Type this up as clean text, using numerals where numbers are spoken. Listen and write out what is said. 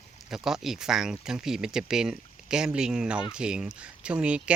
แล้วก็อีกฝั่งทางผีมันจะเป็นแก้มลิงหนองเข็ง ช่วงนี้แก้